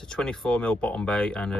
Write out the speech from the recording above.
It's a 24mm bottom bait and